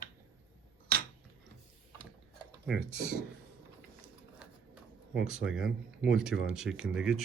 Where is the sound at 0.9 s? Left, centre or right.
Right.